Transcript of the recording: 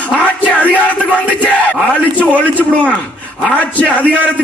ஆட்சி அதிகாரத்துக்கு வந்துச்சு, அழிச்சு ஒழிச்சு விடுவான். ஆட்சி அதிகாரத்துக்கு.